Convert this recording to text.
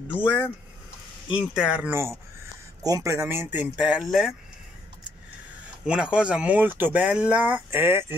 2, interno completamente in pelle. Una cosa molto bella è